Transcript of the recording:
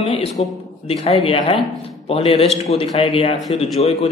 में इसको दिखाया गया है, पहले रेस्ट को दिखाया गया, फिर जॉय को।